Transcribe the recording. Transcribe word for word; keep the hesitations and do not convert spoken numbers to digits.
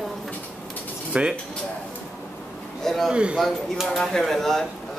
Sí. Era, van- iban a revelar.